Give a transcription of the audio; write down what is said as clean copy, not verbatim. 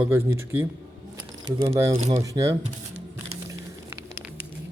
Gaźniczki wyglądają znośnie.